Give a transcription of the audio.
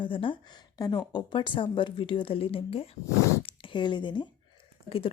ಅನ್ನೋದನ್ನು ನಾನು ಒಬ್ಬಟ್ಟು ಸಾಂಬಾರು ವಿಡಿಯೋದಲ್ಲಿ ನಿಮಗೆ ಹೇಳಿದ್ದೀನಿ. ಇದು.